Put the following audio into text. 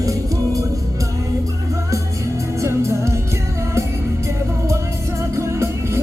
พูดไปว่ารักเธอมากแค่ไหนเก็บเอาไว้เธอคงไม่เค